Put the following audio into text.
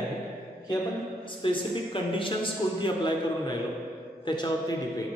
आहे की आपण स्पेसिफिक कंडिशन्स कोणती अप्लाय करून राहिलो त्याच्यावरती डिपेंड.